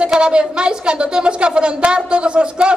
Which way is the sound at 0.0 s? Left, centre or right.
Right.